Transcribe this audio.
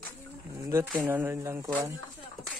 Nindot kay na lang kuan.